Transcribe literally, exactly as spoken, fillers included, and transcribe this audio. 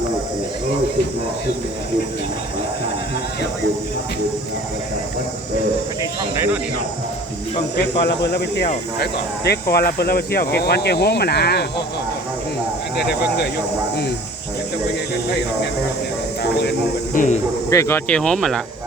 โอ้ยคุณพ่อคุณแม่คุณหนาขอสร้างท่านกับบุญทำบุญครับประจำวันเกิด ไม่ได้ช่องไหนเนาะนี่เนาะ ต้องเจ๊กรระเบิดแล้วไปเที่ยว ไหนก่อน เจ๊กรระเบิดแล้วไปเที่ยวเจ๊กรเจ๊โฮมมานะ อืม เดี๋ยวได้เบิ่งเลยอยู่ อืม จะไปยังไงหรอกเนี่ยตาเบิ่ง อืมเจ๊กรเจ๊โฮมมาละ